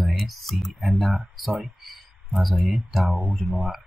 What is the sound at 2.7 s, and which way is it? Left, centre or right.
Speech, centre.